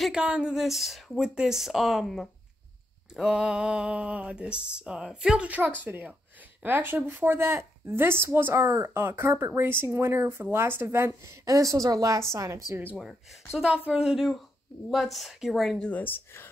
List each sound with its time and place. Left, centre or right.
0.1 s a woman's voice: centre
0.6 s speech: centre
1.2 s speech: centre
3.3 s speech: centre
5.9 s a woman's voice: right
7.2 s speech: right
8.5 s speech: right
8.8 s speech: right
11.6 s a woman's voice: right
13.5 s a woman's voice: centre
14.9 s speech: centre
15.9 s speech: left